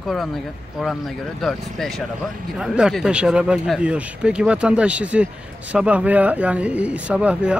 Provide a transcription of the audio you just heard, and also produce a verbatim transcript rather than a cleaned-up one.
Oranına, oranına göre dört beş araba gidiyoruz. Yani dört beş araba gidiyor. Evet. Peki vatandaş sizi sabah veya yani sabah veya